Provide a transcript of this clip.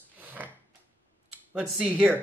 Let's see here.